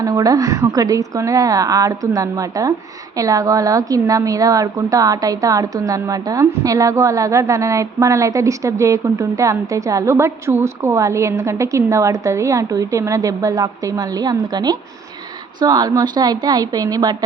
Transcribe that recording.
తను కూడా ఒకటి తీసుకొని ఆడుతుంది అనమాట. ఎలాగో అలా కింద మీద పడుకుంటూ ఆట అయితే ఆడుతుంది అనమాట. ఎలాగో అలాగా తనని మనల్ని అయితే డిస్టర్బ్ చేయకుంటుంటే అంతే చాలు. బట్ చూసుకోవాలి, ఎందుకంటే కింద పడుతుంది, అటు ఇటు ఏమైనా దెబ్బలు తాకుతాయి మళ్ళీ, అందుకని. సో ఆల్మోస్ట్ అయితే అయిపోయింది బట్టలు.